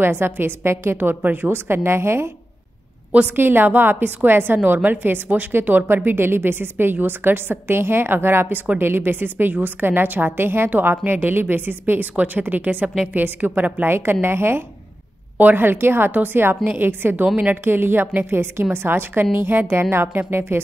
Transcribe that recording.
As a face pack के तौर पर यूज़ करना है। उसके अलावा आप इसको as a normal face wash के तौर पर भी डेली बेसिस पे यूज़ कर सकते हैं। अगर आप इसको डेली बेसिस पे यूज़ करना चाहते हैं तो आपने डेली बेसिस पे इसको अच्छे तरीके से अपने फेस के ऊपर अप्लाई करना है और हल्के हाथों से आपने 1 से 2 मिनट के लिए अपने फेस की मसाज करनी है। Then आपने अपने फेस